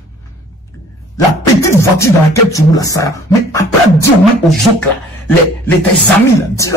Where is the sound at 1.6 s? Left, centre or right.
Centre.